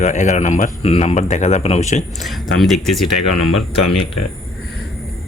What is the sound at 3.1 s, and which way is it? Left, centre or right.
Speech, left.